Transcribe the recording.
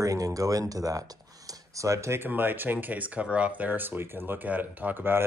And go into that. So I've taken my Chaincase cover off there so we can look at it and talk about it.